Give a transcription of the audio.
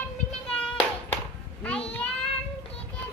Ayam.